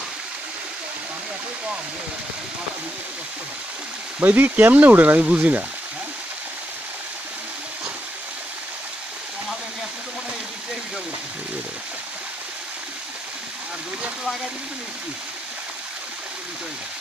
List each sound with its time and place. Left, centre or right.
4.2 s speech: right